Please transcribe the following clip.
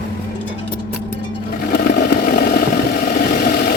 (no speech)